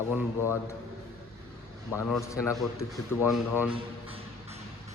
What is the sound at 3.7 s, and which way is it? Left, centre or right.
Music, right.